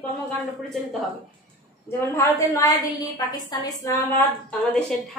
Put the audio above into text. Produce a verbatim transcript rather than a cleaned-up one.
কর্মকাণ্ড পরিচালিত হবে। যেমন ভারতের নয়াদিল্লি, পাকিস্তানের ইসলামাবাদ, বাংলাদেশের ঢাকা।